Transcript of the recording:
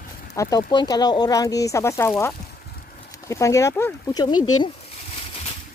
Ataupun kalau orang di Sabah Sarawak, dia panggil apa? Pucuk midin.